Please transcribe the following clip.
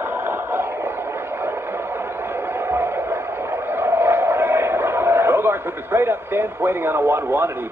Bogaerts with the straight-up stance, waiting on a 1-1, and he